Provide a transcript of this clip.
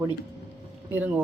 பொடி இருங்க.